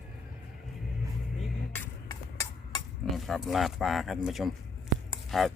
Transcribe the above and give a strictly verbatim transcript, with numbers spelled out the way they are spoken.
นี่ครับลาบปลาครับท่านผู้ชม พา